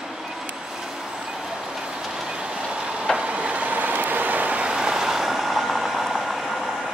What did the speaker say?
(no speech)